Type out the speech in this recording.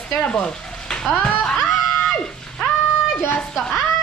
Terrible. Oh, ay! Ay, Diyos ko. Ay!